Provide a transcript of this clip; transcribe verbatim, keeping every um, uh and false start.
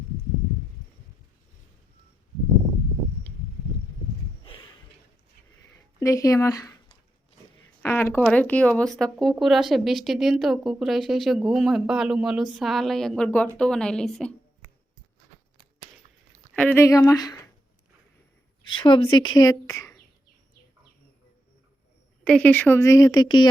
দেখি আমার আর ঘরের কি অবস্থা। কুকুর আসে বৃষ্টির দিন তো, কুকুর এসে এসে ঘুম হয়, বালু মালু সালাই একবার গর্ত বানাই লিছে। আর এদিকে আমার সবজি ক্ষেত, দেখি সবজি খেতে কি।